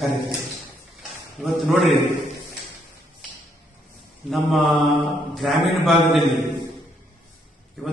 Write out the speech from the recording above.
ಇವತ್ತು ನೋಡ್ರಿ, ನಮ್ಮ ಗ್ರಾಮೀಣ ಭಾಗದಲ್ಲಿ.